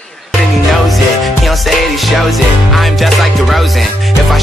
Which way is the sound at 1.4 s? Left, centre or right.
Centre.